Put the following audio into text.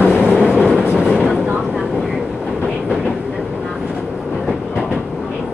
Will stop after Keisei Utsunomiya, Keisei.